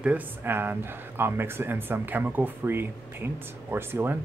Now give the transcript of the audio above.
This and mix it in some chemical-free paint or sealant.